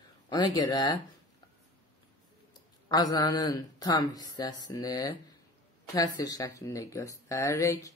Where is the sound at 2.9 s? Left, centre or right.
Centre.